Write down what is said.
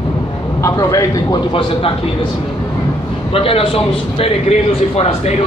Aproveita enquanto você está aqui nesse mundo. Porque nós somos peregrinos e forasteiros.